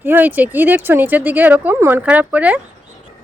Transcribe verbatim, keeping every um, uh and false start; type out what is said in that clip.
কি হয়েছে, কি দেখছো নিচের দিকে এরকম মন খারাপ করে?